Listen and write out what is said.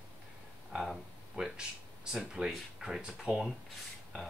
which simply creates a pawn.